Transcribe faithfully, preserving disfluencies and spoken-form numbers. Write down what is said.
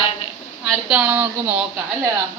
അടുത്ത തവണ നമുക്ക് നോക്കാം, അല്ലേ?